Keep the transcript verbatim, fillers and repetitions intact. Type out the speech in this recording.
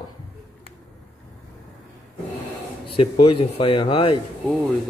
Você pôs em Fahrenheit? Pus.